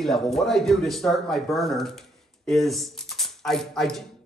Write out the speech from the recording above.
Level. What I do to start my burner is I